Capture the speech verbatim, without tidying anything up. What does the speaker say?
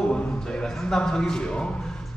저희가 상담석이고요.